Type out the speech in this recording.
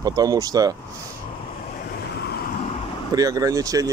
Потому что при ограничении